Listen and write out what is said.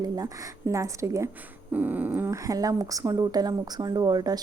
ಲಾಸ್ಟಿಗೆ ಎಲ್ಲ ಮುಗಿಸ್ಕೊಂಡು, ಊಟ ಎಲ್ಲ ಮುಗಿಸ್ಕೊಂಡು ಹೊರಟೋ.